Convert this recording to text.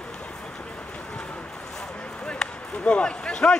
Gut, Nora. Schreit!